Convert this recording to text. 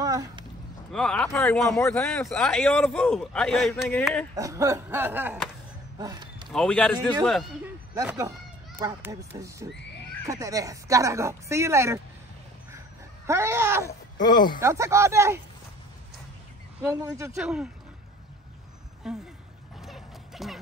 No, I probably one more time. So I ate all the food. I ate everything in here. All we got is this left. Let's go. Rock, paper, scissors, shoot. Cut that ass. Gotta go. See you later. Hurry up. Oh. Don't take all day. Don't lose your children.